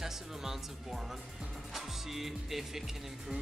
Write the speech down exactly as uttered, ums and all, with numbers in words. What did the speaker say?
Excessive amounts of boron to see if it can improve.